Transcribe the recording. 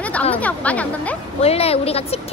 그래도 안 느끼하고 많이 안 단데? 원래 우리가 치킨.